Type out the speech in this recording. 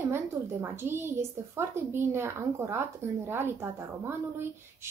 Elementul de magie este foarte bine ancorat în realitatea romanului.